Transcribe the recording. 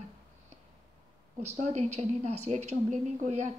استاد این چنین است، یک جمله می‌گوید.